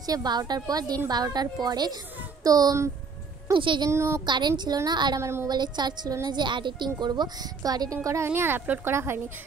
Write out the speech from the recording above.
12টার পর, দিন 12টার পরে। তো সেই জন্য কারেন্ট ছিল না আর আমার মোবাইলের চার্জ ছিল না যে এডিটিং করব। তো এডিটিং করা হয়নি আর আপলোড করা হয়নি।